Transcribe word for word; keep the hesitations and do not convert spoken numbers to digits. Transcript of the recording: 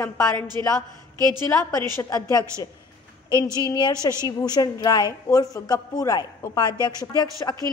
चंपारण जिला के जिला परिषद अध्यक्ष इंजीनियर शशिभूषण राय उर्फ गप्पू राय, उपाध्यक्ष अध्यक्ष अखिल।